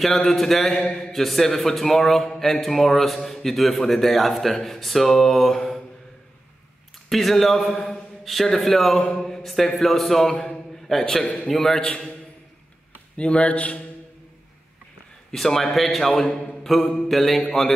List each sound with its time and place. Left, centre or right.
0.0 s speech: centre
7.1 s a man's voice: centre
9.2 s mantra: centre
9.8 s a man's voice: centre
13.1 s a man's voice: left
15.3 s a man's voice: centre